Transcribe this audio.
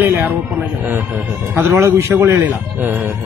ಹೇಳಿಲ್ಲ ಯಾರು ಓಪನ್ ಆಗಿ. ಅದ್ರೊಳಗೆ ವಿಷಯಗಳು ಹೇಳಿಲ್ಲ.